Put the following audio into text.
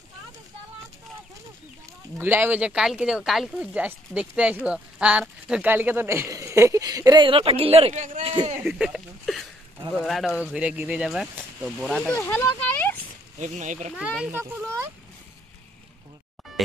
গুড়াই বলছে কালকে দেখতে আসবো, আর কালকে তো রে রটা গিল রে বোরাটা ঘুরে গিরে যাবে। তো বোরাটা হ্যালো গাইস, এবার।